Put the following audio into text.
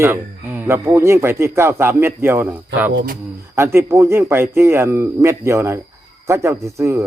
ครับ แล้วปูยิ่งไปที่93เม็ดเดียวนะ ครับ ผม อันที่ปูยิ่งไปที่อันเม็ดเดียวนะเขาเจ้าสิซื้อ